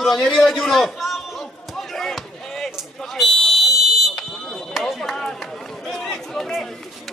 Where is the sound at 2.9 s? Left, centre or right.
Centre.